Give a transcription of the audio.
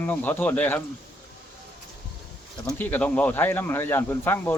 ต้องขอโทษด้วยครับ แต่บางทีก็ต้องเว้าไทยนำ ย้านเพิ่นฟังบ่